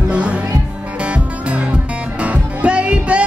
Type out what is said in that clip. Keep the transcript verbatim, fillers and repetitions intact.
Baby.